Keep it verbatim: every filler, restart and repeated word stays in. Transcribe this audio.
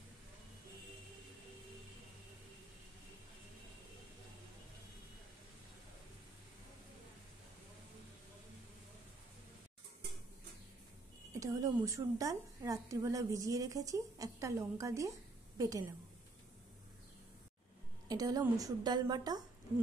এটা হলো মুসুর ডাল, রাত্রিবেলা ভিজিয়ে রেখেছি, একটা লঙ্কা দিয়ে বেটে নেব। এটা হলো মুসুর ডাল বাটা।